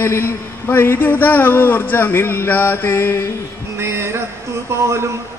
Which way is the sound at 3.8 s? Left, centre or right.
Right.